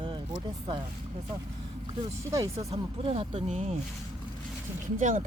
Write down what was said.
못했어요. 그래서 그래도 씨가 있어서 한번 뿌려놨더니 지금 김장은.